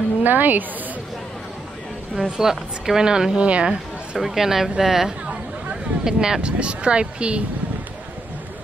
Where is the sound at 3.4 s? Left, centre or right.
Right.